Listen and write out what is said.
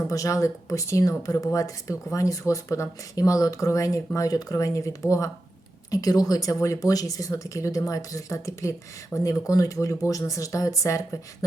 Бажали постійно перебувати в спілкуванні з Господом і мали откровення, мають откровення від Бога, які рухаються в волі Божій. І, звісно, такі люди мають результат і плід. Вони виконують волю Божу, насаждають церкви.